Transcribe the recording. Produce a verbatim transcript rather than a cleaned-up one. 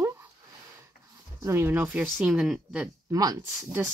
I don't even know if you're seeing the, the months.